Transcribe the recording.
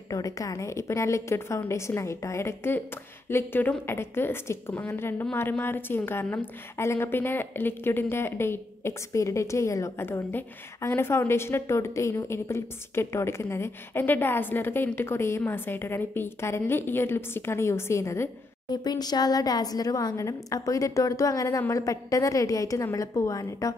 ഇട്ട് കൊടുക്കുകയാണ്. ഇപ്പോൾ ഞാൻ ലിക്വിഡ് ഫൗണ്ടേഷൻ ആയിട്ടോ, ഇടയ്ക്ക് ലിക്വിഡും ഇടയ്ക്ക് സ്റ്റിക്കും, അങ്ങനെ രണ്ടും മാറി മാറി ചെയ്യും. കാരണം അല്ലെങ്കിൽ പിന്നെ ലിക്വിഡിന്റെ date expiry date ചെയ്യല്ലോ. അതുകൊണ്ട് അങ്ങനെ ഫൗണ്ടേഷൻ ഇട്ട് കൊടുത്തു കഴിഞ്ഞു. ഇനിയിപ്പോൾ ലിപ്സ്റ്റിക്ക് ഇട്ട് കൊടുക്കുന്നത്. എന്റെ ഡാസ്ലർ കഴിഞ്ഞിട്ട് കുറേ മാസമായിട്ട് ഞാനിപ്പോൾ ഈ കറന്റ്ലി ഈ ഒരു ലിപ്സ്റ്റിക്കാണ് യൂസ് ചെയ്യുന്നത്. ഇപ്പോൾ ഇൻഷാല്ല ഡാസ്ലർ വാങ്ങണം. അപ്പോൾ ഇതിട്ട് കൊടുത്തു. അങ്ങനെ നമ്മൾ പെട്ടെന്ന് റെഡിയായിട്ട് നമ്മൾ പോവാണ് കേട്ടോ.